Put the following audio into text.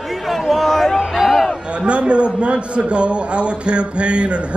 You know why? A number of months ago, our campaign and